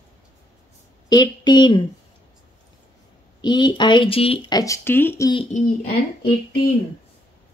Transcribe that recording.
18, EIGHTEEN, 18।